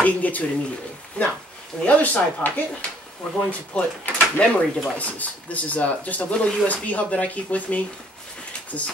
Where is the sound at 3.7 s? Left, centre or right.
Left.